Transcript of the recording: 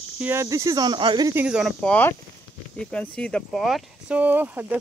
Here, this is on, everything is on a pot. You can see the pot. So the